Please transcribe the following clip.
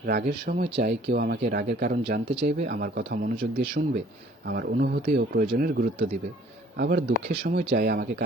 রাগের সময় চাই কেউ আমাকে রাগের কারণ জানতে চাইবে, আমার কথা মনোযোগ দিয়ে শুনবে, আমার অনুভূতি ও প্রয়োজনের গুরুত্ব দিবে। আবার দুঃখের সময় চাই আমাকে।